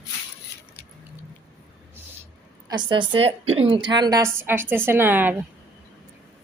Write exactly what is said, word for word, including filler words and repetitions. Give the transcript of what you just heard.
আস্তে আস্তে ঠান্ডা আসতেছে না আর।